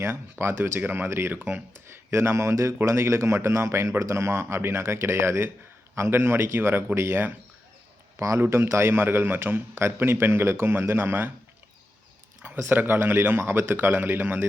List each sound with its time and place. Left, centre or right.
0.0 s a man's voice: right
0.8 s a man's voice: right
1.0 s a man's voice: right
1.3 s a man's voice: right
8.1 s speech: right
8.4 s a man's voice: right
12.6 s a man's voice: right